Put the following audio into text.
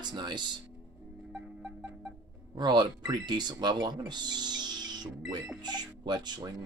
That's nice. We're all at a pretty decent level. I'm gonna switch Fletchling.